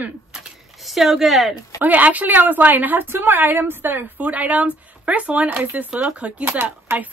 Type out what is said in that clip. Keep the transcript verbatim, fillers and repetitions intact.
So good. Okay, actually I was lying. I have two more items that are food items. First one is this little cookies that I